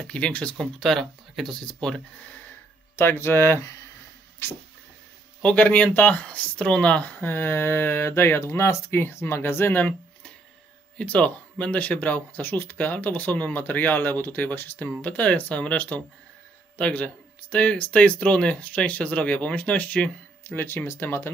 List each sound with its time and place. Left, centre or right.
0.0 s speech: centre
3.0 s speech: left
5.4 s speech: centre
7.2 s speech: left
11.0 s speech: centre
20.4 s speech: left